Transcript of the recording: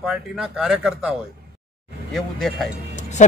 પાર્ટીના કાર્યકર્તા હોય એવું દેખાય.